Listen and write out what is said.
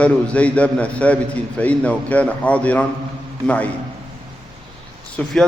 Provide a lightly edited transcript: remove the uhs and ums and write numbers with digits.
Zeyd ibn Thabit fe innehu kâne hadiran ma'i. Süfyan.